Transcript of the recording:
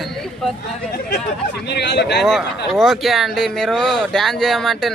Okay అండి, మీరు dance చేయమంటే.